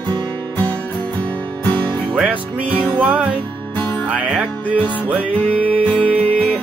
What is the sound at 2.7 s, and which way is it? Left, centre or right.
Music, left.